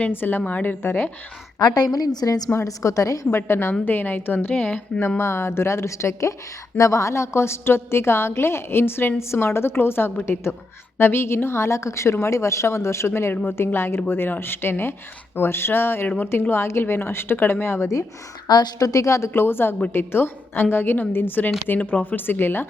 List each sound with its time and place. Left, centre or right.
0.1 s a woman's voice: left
1.5 s a woman's voice: left
2.6 s a woman's voice: left
3.2 s a woman's voice: left
5.0 s a woman's voice: left
13.3 s a woman's voice: left
13.7 s a woman's voice: left
16.0 s a woman's voice: left
16.5 s a woman's voice: left
18.8 s a woman's voice: left
19.3 s a woman's voice: left